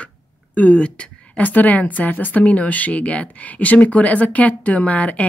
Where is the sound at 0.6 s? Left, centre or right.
Left.